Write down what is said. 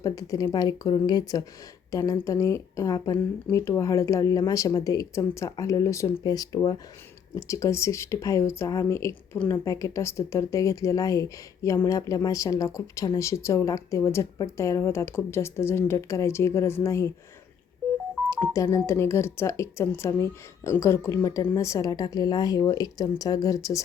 पद्धतीने बारीक करून घ्यायचं. त्यानंतर आपण मीठ व हळद लावलेल्या माशामध्ये एक चमचा आलं लसूण पेस्ट व चिकन 65चा हा मी एक पूर्ण पॅकेट असतो तर ते घेतलेलं आहे. यामुळे आपल्या माशांना खूप छान अशी चव लागते व झटपट तयार होतात. खूप जास्त झंझट करायची गरज नाही. त्यानंतर घरचा एक चमचा मी घरकुल मटण मसाला टाकलेला आहे व एक चमचा घरचं.